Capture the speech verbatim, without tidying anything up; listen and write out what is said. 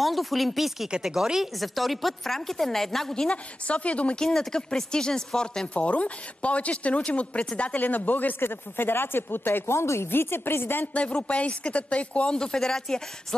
В олимпийски категории. За втори път в рамките на една година София е домакин на такъв престижен спортен форум. Повече ще научим от председателя на Българската федерация по таеквондо и вице-президент на Европейската таеквондо федерация.